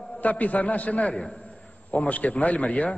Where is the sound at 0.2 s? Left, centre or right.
Left.